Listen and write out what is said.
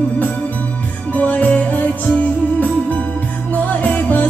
我的爱情，我的目。